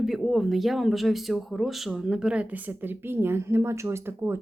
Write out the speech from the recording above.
Любі овни, я вам бажаю всього хорошого, набирайтеся терпіння, нема чогось такого.